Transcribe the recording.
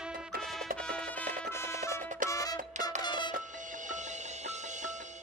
(no speech)